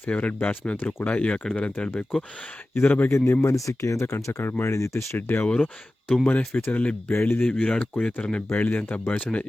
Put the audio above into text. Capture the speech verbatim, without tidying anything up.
Favourite batsman ಅಂತಲೂ ಕೂಡ ಹೇಳ್ಕೊಂಡಿದ್ದಾರೆ ಅಂತ ಹೇಳಬೇಕು. ಇದರ ಬಗ್ಗೆ ನಿಮ್ಮ ಅನಿಸಿಕೆ ಅಂತ ಕನ್ಸ ಕಮೆಂಟ್ ಮಾಡಿ. ನಿತೀಶ್ ರೆಡ್ಡಿ ಅವರು ತುಂಬಾ ಫ್ಯೂಚರಲ್ಲಿ ಬೆಳೀಲಿ, ವಿರಾಟ್ ಕೊಹ್ಲಿ ಥರನೇ ಬೆಳೀಲಿ ಅಂತ ಬಯಸೋಣ.